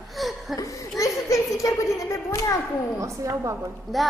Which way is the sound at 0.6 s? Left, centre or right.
Left.